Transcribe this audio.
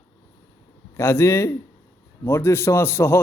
কাজে মসজিদ সমাজ সহ।